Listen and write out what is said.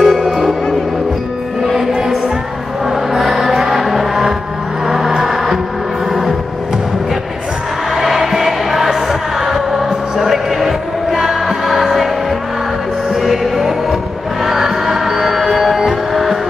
Esta forma de hablar, porque al pensar en el pasado, sabré que nunca has dejado ese lugar.